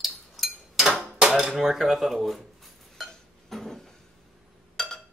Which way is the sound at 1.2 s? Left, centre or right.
Right.